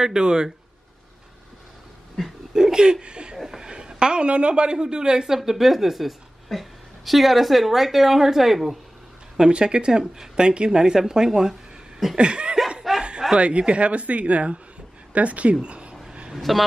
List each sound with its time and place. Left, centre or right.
0.0 s speech: right
2.2 s speech: centre
2.5 s speech: right
3.4 s a sound: right
4.3 s speech: right
4.7 s a woman's voice: right; by 8.6 s centre
9.5 s speech: right
12.2 s speech: right
12.9 s snicker: centre
13.4 s speech: right
15.1 s speech: right
15.6 s a sound: right
16.3 s a woman's voice: centre